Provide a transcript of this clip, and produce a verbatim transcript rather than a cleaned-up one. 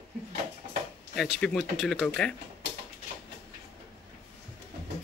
Ja, Chippy moet natuurlijk ook, hè.